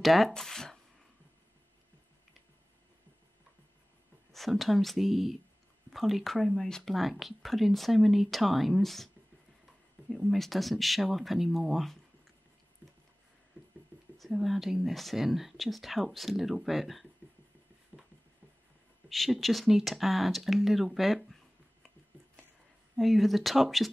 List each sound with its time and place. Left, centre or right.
0.0 s speech: centre
4.3 s speech: centre
13.5 s a sound: right
14.1 s speech: centre
17.9 s a sound: centre
19.0 s speech: centre
22.9 s speech: centre